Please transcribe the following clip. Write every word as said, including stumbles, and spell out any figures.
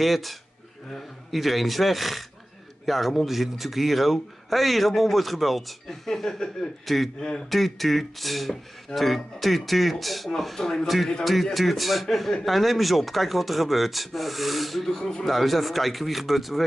Iedereen is weg. Ja, Ramon die zit natuurlijk hier, oh. Hé, Ramon wordt gebeld. Tuut, tuut, tuut. Tuut, tuut, tuut. Tuut, tuut, tuut. Nou, neem eens op. Kijk wat er gebeurt. Nou, eens even kijken wie gebeurt.